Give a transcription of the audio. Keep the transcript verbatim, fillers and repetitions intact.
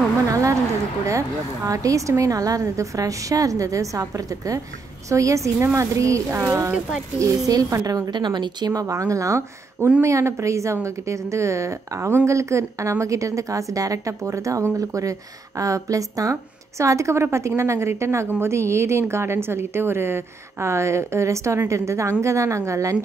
ரொம்ப நல்லா இருந்தது கூட. டேஸ்ட்டுமே நல்லா இருந்தது, ஃப்ரெஷ்ஷாக இருந்தது சாப்பிட்றதுக்கு. ஸோ எஸ், இந்த மாதிரி சேல் பண்ணுறவங்ககிட்ட நம்ம நிச்சயமாக வாங்கலாம். உண்மையான ப்ரைஸ் அவங்கக்கிட்ட இருந்து, அவங்களுக்கு நம்மக்கிட்ட இருந்து காசு டைரெக்டாக போகிறது அவங்களுக்கு ஒரு ப்ளஸ் தான். ஸோ அதுக்கப்புறம் பார்த்திங்கன்னா நாங்கள் ரிட்டன் ஆகும்போது ஏதேன் கார்டன் சொல்லிட்டு ஒரு ரெஸ்டாரண்ட் இருந்தது. அங்கே தான் நாங்கள் லஞ்ச்.